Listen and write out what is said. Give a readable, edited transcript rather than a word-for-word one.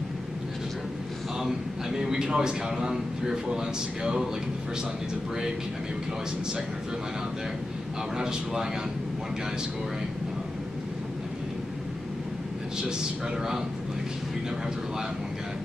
Yeah, sure. I mean, we can always count on 3 or 4 lines to go. Like, if the first line needs a break, I mean, we can always send the second or third line out there. We're not just relying on one guy scoring. I mean, it's just spread around. Like, we never have to rely on one guy.